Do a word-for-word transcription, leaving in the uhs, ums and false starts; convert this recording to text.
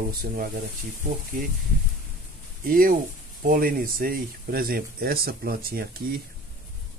Você não vai garantir, porque eu polinizei, por exemplo, essa plantinha aqui.